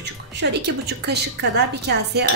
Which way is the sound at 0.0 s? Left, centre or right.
Right.